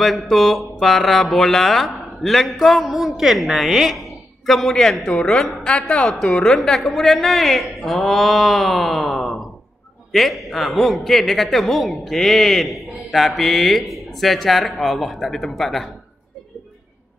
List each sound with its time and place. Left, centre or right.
0.0 s a woman's voice: centre